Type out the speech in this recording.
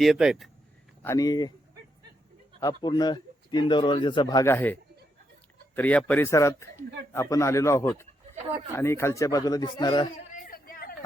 येत आहेत आणि हा पूर्ण तीन दरवाजाचा भाग आहे. तर या परिसरात आपण आलेलो आहोत आणि खालच्या बाजूला दिसणारा.